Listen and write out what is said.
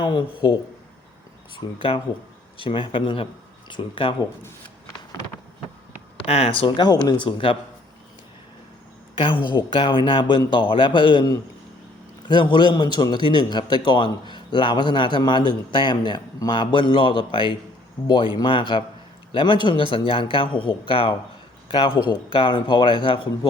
6 096 ใช่ไหมแป๊บนึงครับ 096 09610 ครับ 9669ให้หน้าเบิ้ลต่อและเผอิญ เรื่องของเรื่องมันชนกันที่ 1 ครับ แต่ก่อนลาวพัฒนาถ้ามา 1 แต้มเนี่ยมาเบิ้ลรอบต่อไปบ่อยมากครับ และมันชนกับสัญญาณ 9669 9669เนี่ยเพราะอะไรถ้าคุณพวก